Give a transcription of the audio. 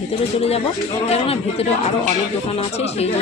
ভেতরে চলে যাব, কেননা ভেতরে আরও অনেক দোকান আছে, সেই।